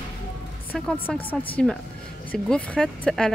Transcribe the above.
55 centimes. C'est gaufrette à